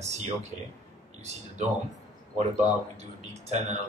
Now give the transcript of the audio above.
See, okay, you see the dome. What about we do a big tunnel?